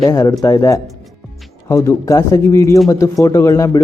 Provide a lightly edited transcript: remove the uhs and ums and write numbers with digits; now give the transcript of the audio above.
ಹರಡ್ತಾ ಇದೆ. ಹೌದು, ಖಾಸಗಿ ವಿಡಿಯೋ ಮತ್ತು ಫೋಟೋಗಳನ್ನ.